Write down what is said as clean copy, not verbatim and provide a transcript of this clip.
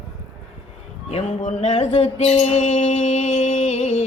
எம்புன்னர் சுத்தி.